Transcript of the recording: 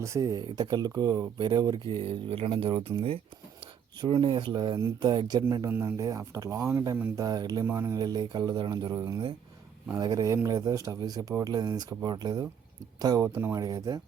కలిసి ఈతకల్లుకు వేరే ఊరికి వెళ్ళడం జరుగుతుంది. చూడండి అసలు ఎంత ఎగ్జైట్మెంట్ ఉందంటే, after long time ఇంత ఎర్లీ మార్నింగ్ వెళ్ళి కళ్ళు తాగడం జరుగుతుంది. మా దగ్గర ఏం లేదు, స్టవ్ తీసుకుపోవట్లేదు, ఏం తీసుకుపోవట్లేదు, ఉత్తగా పోతున్నాం ఆడికైతే.